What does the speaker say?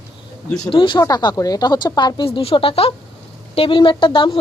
200 টাকা করে। এটা হচ্ছে পার পিস 200 টাকা। টেবিল ম্যাটটার দাম।